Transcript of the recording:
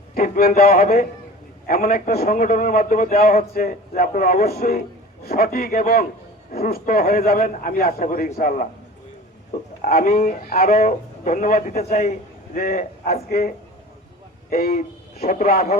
Treatment দেওয়া হবে। এমন একটা সংগঠনের মাধ্যমে দেওয়া হচ্ছে যে আপনারা অবশ্যই সঠিক এবং সুস্থ হয়ে যাবেন, আমি আশা করি ইনশাআল্লাহ। তো আমি আরো ধন্যবাদ দিতে চাই যে আজকে এই 17-18।